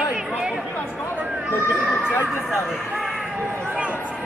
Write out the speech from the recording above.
Porque escucháis, ya sabes.